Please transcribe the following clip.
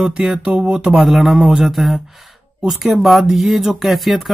होती है तो वो तबादलानामा हो जाता है। उसके बाद ये जो कैफियत का